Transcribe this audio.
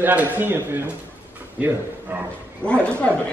Out of 10, fam. Yeah. Right, what type of